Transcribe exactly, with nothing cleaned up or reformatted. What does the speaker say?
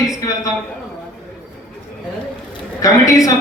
తీసుకువెళ్తాం. Committee.